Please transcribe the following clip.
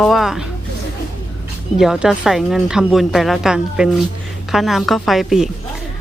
ราะว่า เดี๋ยวจะใส่เงินทำบุญไปแล้วกัน เป็นค่าน้ำค่าไฟไปอีก